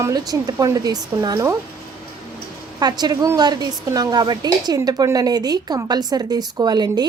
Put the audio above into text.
చింతపండు తీసుకున్నాను. పచ్చడి గోంగూర తీసుకున్నాం కాబట్టి చింతపండు అనేది కంపల్సరీ తీసుకోవాలండి.